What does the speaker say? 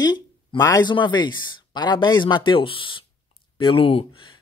E, mais uma vez, parabéns, Matheus, pelo